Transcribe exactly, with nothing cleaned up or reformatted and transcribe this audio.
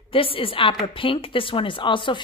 This is Opera Pink. This one is also